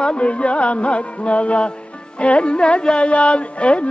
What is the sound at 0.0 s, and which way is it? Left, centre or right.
Music, left.